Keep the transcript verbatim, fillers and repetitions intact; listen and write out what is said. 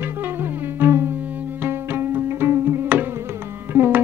(no speech)